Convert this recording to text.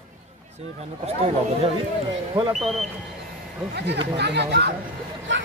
Semi final कस्तो भएको थियो है? खोला तर।